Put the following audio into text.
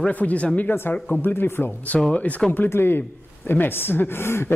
Refugees and migrants are completely flawed. So it's completely a mess.